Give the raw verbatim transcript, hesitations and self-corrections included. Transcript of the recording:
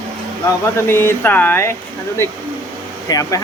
เราก็จะมีสายไฮดรอลิก แถมไป